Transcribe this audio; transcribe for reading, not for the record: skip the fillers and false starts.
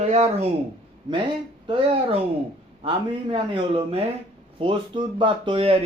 তৈয়ার হুঁ, মে তৈয়ার হুঁ। আমি মানে হলো মে, প্রস্তুত বা তৈয়ারি।